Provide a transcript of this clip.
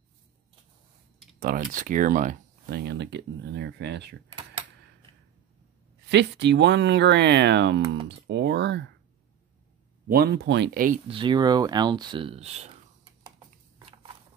Thought I'd scare my thing into getting in there faster. 51 grams, or 1.80 ounces.